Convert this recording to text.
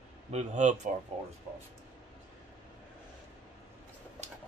Move the hub far forward as possible.